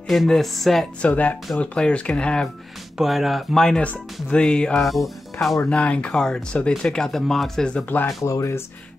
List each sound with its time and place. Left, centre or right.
0.1 s speech: centre
1.0 s speech: centre
3.0 s speech: centre
4.8 s speech: centre
5.7 s speech: centre
8.2 s speech: left